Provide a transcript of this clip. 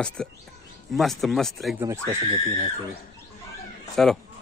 मस्त मस्त मस्त एकदम एक्सप्रेशन देती है हंसते हुए। चलो।